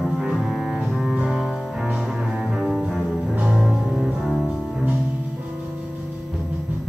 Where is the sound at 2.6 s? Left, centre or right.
Centre.